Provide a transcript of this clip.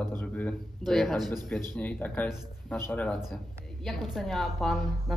To, żeby dojechać bezpiecznie i taka jest nasza relacja. Jak ocenia Pan